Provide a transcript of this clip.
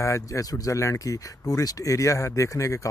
है, स्विट्ज़रलैंड की tourist area है, देखने के।